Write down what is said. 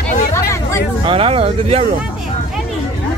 Agárralo, es del diablo.